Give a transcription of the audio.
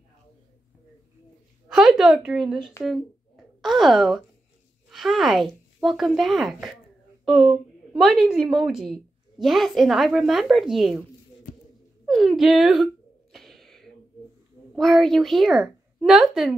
Hi, Dr. Anderson. Oh, hi. Welcome back. Oh, my name's Emoji. Yes, and I remembered you. Thank you. Why are you here? Nothing.